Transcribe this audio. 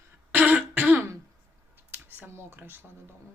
Вся мокра йшла додому.